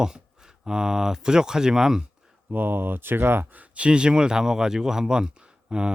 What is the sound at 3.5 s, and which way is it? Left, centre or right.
Speech, right.